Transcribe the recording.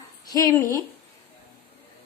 हे मी.